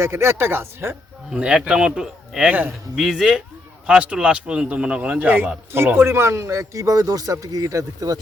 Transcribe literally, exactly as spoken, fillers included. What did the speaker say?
দেখেন একটা গাছ, হ্যাঁ, এক টমেটো এক বীজে first to last পর্যন্ত মনে করেন যে আবার কি ফলন। পরিমাণ আহ, কিভাবে ধরছে আপনি কি এটা দেখতে পাচ্ছেন?